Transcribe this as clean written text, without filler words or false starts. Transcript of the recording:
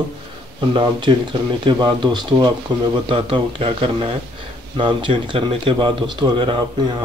और नाम चेंज करने के बाद दोस्तों आपको मैं बताता हूँ क्या करना है। नाम चेंज करने के बाद दोस्तों अगर आप यहाँ।